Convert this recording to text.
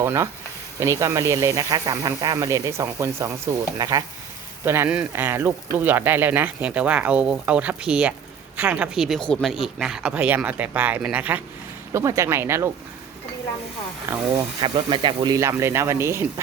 เนาะตัวนี้ก็มาเรียนเลยนะคะ3,900มาเรียนได้2คน2สูตรนะคะ ตัวนั้นลูกหยอดได้แล้วนะเพียงแต่ว่าเอาทัพพีอะข้างทัพพีไปขูดมันอีกนะเอาพยายามเอาแต่ปลายมันนะคะ ลูกมาจากไหนนะลูก บุรีรัมย์ค่ะ เอาขับรถมาจากบุรีรัมย์เลยนะวันนี้เห็น